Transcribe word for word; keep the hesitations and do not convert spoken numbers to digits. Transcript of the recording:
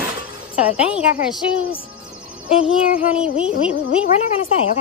So if they ain't got her shoes in here, honey, we, we, we, we're not gonna stay, okay?